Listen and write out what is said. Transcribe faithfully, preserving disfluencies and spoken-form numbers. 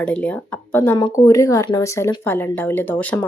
പാടില്ല. അപ്പം നമുക്ക് ഒരു കാരണവശാലും ഫലം ഉണ്ടാവില്ല, ദോഷം.